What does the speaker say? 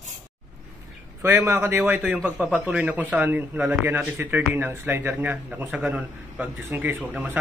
So ayan mga ka-DIY, ito yung pagpapatuloy na kung saan lalagyan natin si 3D ng slider niya, na kung sa ganun, pag just in case, wag naman.